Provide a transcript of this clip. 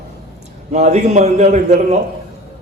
நான் அதிகமாக இருந்த இடம் இந்த இடம் தான்.